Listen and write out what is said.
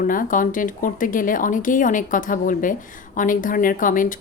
না। কন্টেন্ট করতে গেলে অনেকেই অনেক কথা বলবে, অনেক ধরনের কমেন্ট।